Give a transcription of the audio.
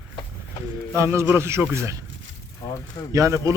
Yalnız burası çok güzel. Harika. Yani bunu